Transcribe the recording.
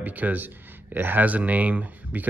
Because it has a name.